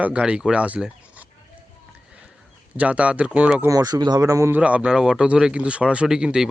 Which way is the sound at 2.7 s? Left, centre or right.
Right.